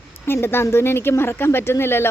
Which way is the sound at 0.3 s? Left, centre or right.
Left.